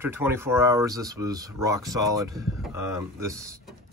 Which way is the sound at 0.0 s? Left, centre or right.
Centre.